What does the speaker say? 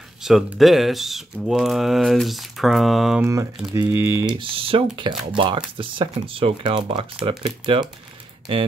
So this was from the SoCal box, the second SoCal box that I picked up. And